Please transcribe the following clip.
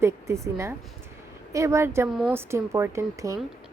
দেখতেছি না। এবার যা most important thing.